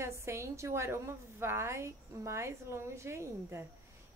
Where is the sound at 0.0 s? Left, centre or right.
Right.